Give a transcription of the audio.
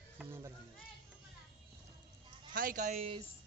এবার হয়ে যাবে। Hi guys.